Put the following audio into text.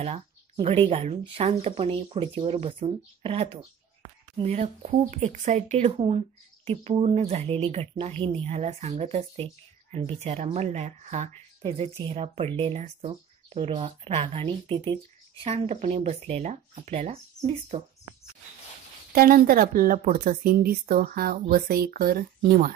घडी घालून शांतपणे खुर्चीवर बसून राहतो. मीरा खूप एक्सायटेड होऊन ती पूर्ण झालेली घटना ही नेहाला सांगत असते आणि बिचारा मल्हार हा त्याचा चेहरा पडलेला असतो, तो रागाने तिथेच शांतपणे बसलेला आपल्याला दिसतो. त्यानंतर आपल्याला पुढचा सीन दिसतो हा वसईकर निवास.